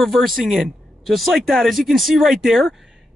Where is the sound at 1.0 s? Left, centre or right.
Centre.